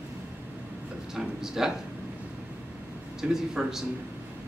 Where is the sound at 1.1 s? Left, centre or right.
Centre.